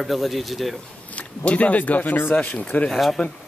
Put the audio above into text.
Ability to do. Do you think the governor session, could it happen?